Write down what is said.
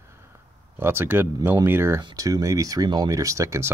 Well, that's a good millimeter, 2, maybe 3 millimeters thick in some